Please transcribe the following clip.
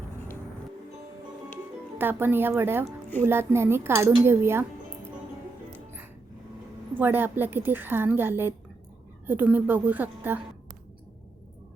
आता आपण या वड्या उलातण्याने काढून घेऊया. वड्या आपल्या किती छान झाल्यात हे तुम्ही बघू शकता.